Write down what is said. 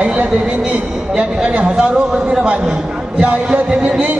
अहिल्यादेवींनी या ठिकाणी हजारो मंदिरं बांधली, ज्या अहिल्यादेवींनी.